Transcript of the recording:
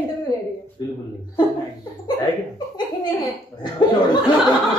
Interview ले रही है। बिल्कुल नहीं। है क्या? नहीं है।